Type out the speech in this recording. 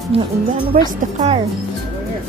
Naulan. Where's the car?